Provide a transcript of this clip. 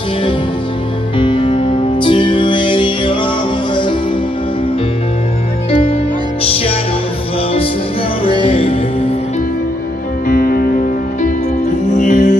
Do it your way. Shadow flows in the rain. And you.